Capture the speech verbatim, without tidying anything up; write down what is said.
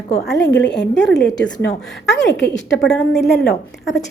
അല്ലെങ്കിൽ എന്റെ റിലേറ്റീവ്സിനോ അങ്ങനെയൊക്കെ ഇഷ്ടപ്പെടണം എന്നില്ലല്ലോ. അപ്പോൾ.